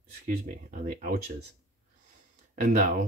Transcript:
Excuse me, on the ouches. And thou,